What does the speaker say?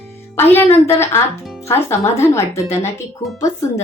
पाहिल्यानंतर आत फार समाधान वाटतं त्यांना की खूपच सुंदर.